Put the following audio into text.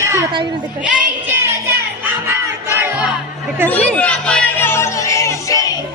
তাই জন্য দেখতে পাচ্ছি।